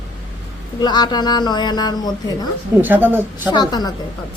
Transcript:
এগুলো 8 আনা 9 আনার মধ্যে না? 7 আনা। 7 আনাতে পাচ্ছি।